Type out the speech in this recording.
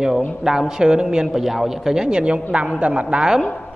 ញោមដើមឈើនឹងមានប្រយោជន៍ឃើញទេញាតិញោមដាំតែមួយដើម។